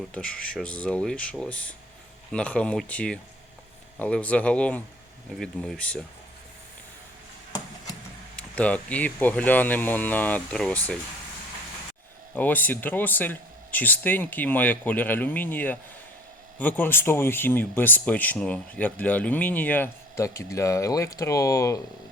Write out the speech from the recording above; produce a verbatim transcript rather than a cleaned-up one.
Тут аж щось залишилось на хамуті, але взагалом відмився. Так, і поглянемо на дросель. А ось і дросель, чистенький, має колір алюмінія. Використовую хімію безпечну як для алюмінія, так і для електро.